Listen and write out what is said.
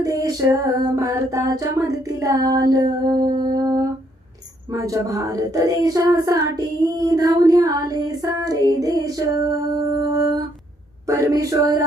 देश भारताच्या मदतीला आलं. माझ्या भारत देशासाठी धावून आले सारे देश. परमेश्वर.